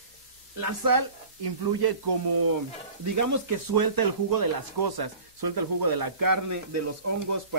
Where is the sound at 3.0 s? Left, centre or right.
Right.